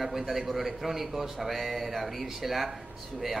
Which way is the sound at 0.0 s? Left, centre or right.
Centre.